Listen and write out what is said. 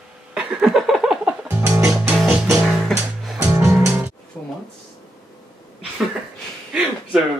4 months. So.